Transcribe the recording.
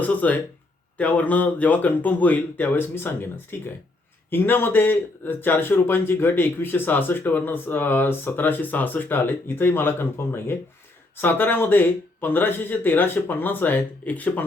तसंच आहे, त्यावरनं जेव्हा कन्फर्म होईल त्यावेळेस मी सांगेनच. ठीक आहे. हिंगण्यामध्ये 400 रुपयांची घट, 2166वरनं 1766 आले. इथंही मला कन्फर्म नाही आहे. साताऱ्यामध्ये 1500चे 1350 आहेत, 150.